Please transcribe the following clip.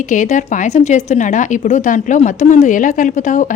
కేదార్ పాయసం చేస్తున్నాడా, ఇప్పుడు దాంట్లో మత్తుమందు ఎలా కలుపుతావు?